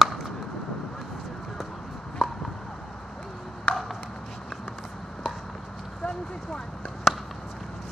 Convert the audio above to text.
1-0-1. 7-6-1.